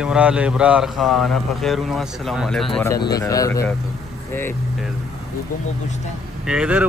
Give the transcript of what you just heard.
راله ابرار خان په خیرونو. السلام علیکم ورحمت الله وبرکاته. خیر. اوبه مو شته؟ حیدر.